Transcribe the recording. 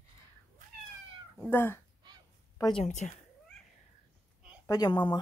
Да. Пойдемте. Пойдем, мама.